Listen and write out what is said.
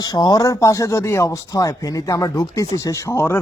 শহরের পাশে যদি এই অবস্থা হয়, ফেনীতে আমরা ঢুকতেছি সেই শহরের।